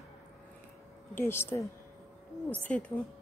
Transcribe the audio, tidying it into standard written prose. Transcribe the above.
Geçti. Bu sedum.